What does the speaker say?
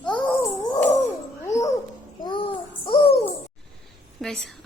Guys.